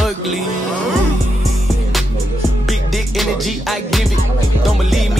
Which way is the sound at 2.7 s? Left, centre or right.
Centre.